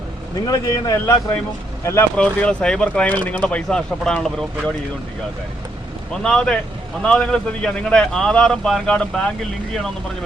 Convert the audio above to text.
നിങ്ങൾ ചെയ്യുന്ന എല്ലാ ക്രൈമും എല്ലാ പ്രവൃത്തികളും സൈബർ ക്രൈമിൽ നിങ്ങളുടെ പൈസ നഷ്ടപ്പെടാനുള്ള പരിപാടി ചെയ്തുകൊണ്ടിരിക്കുക ആൾക്കാർ. ഒന്നാമത് നിങ്ങൾ ശ്രദ്ധിക്കുക, നിങ്ങളുടെ ആധാറും പാൻ കാർഡും ബാങ്കിൽ ലിങ്ക് ചെയ്യണമെന്ന് പറഞ്ഞ്.